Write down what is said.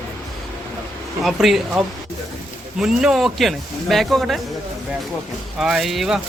ആ മുന്നേ ഓക്കെയാണ്. ബാക്ക് നോക്കട്ടെ. ആയിവാ.